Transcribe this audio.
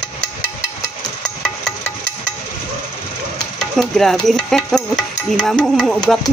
Grabe. Di mamuugat.